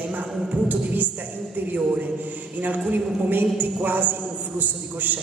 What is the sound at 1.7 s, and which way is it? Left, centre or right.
Speech, right.